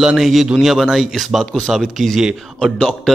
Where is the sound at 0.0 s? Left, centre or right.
Centre.